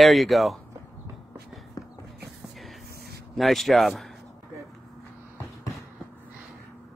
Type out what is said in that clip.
There you go. Nice job.